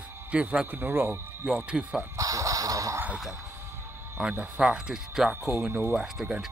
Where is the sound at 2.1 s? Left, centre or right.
Right.